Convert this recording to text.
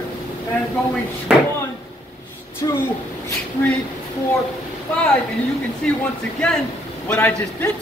And going 1, 2, 3, 4, 5. And you can see once again what I just did.